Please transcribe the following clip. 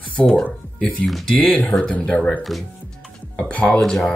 4, if you did hurt them directly, apologize.